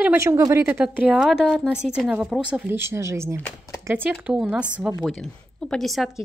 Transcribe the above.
О чем говорит эта триада относительно вопросов личной жизни. Для тех, кто у нас свободен. Ну, по десятке.